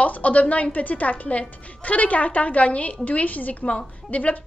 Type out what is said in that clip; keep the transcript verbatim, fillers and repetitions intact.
En devenant une petite athlète. Trait de caractère gagné, douée physiquement. Développe.